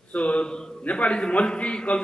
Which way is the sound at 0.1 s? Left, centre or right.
Left.